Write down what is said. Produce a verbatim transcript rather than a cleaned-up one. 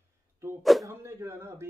तो फिर हमने जो है ना अभी।